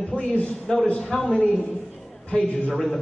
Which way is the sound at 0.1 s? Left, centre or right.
Left.